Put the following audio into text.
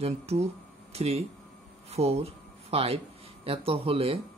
যেমন 2 3 4 5 এত হলে।